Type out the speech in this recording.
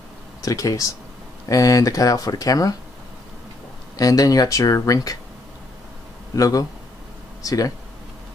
To the case. And the cutout for the camera. And then you got your Ringke logo. See there?